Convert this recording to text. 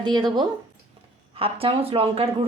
দিয়ে দেবো হাফ চামচ লঙ্কার গুঁড়ো।